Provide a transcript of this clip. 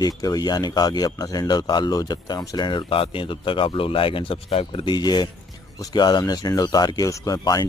देख के भैया ने कहा कि अपना सिलेंडर उतार लो। जब तक हम सिलेंडर उतारते हैं तब तक आप लोग like and subscribe कर दीजिए। उसके बाद हमने सिलेंडर उतार के उसको पानी।